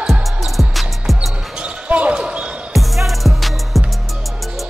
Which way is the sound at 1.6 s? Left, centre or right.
Right.